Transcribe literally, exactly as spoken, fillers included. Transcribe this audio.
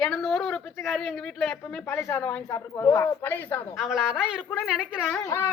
தினந்தோறும் ஒரு பிச்சைக்காரி எங்க வீட்டுல எப்பவுமே பழைய சாதம் வாங்கி சாப்பிட்டு வருவா. பழைய சாதம். அவளாதான் இருக்கணும்னு நினைக்கிறேன்.